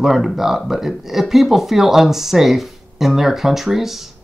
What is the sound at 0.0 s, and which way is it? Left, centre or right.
Speech, centre.